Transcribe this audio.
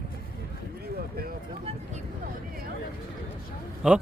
어?